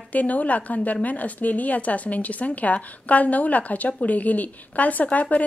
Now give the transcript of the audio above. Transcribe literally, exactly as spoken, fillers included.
ते नऊ लाखांदरम्यान असलेली या चाचण्यांची संख्या काल नऊ लाखाच्या पुढे गेली. काल सकाळपर्यंत.